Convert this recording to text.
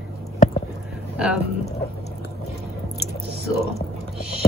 So.